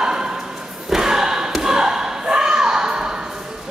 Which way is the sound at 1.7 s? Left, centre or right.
Centre.